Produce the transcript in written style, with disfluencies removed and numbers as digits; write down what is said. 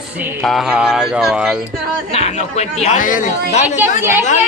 Ajá, cabal. No, no cuente. Es que sí, es que.